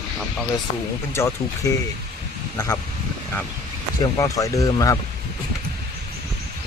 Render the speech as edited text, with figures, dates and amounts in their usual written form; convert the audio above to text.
ครับความเร็วสูงเป็นจอ 2K นะครับครับ เชื่อมกล้องถอยเดิมนะครับ